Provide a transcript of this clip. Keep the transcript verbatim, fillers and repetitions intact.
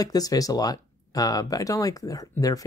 I like this face a lot, uh, but I don't like their, their face.